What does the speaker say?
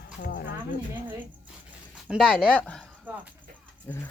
เพราะว่าเราเยอะ มันได้แล้ว บอก